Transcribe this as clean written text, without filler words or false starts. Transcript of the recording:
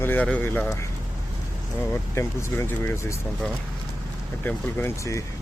గారు ఇలా టెంపుల్స్ గురించి వీడియోస్ తీస్తుంటాను. టెంపుల్ గురించి.